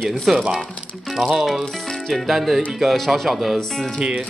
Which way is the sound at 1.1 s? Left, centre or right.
Centre.